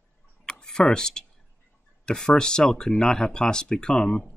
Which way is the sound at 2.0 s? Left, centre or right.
Centre.